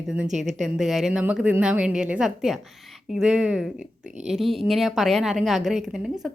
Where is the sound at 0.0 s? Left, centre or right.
Centre.